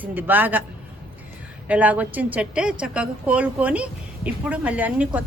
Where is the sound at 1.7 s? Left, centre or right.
Centre.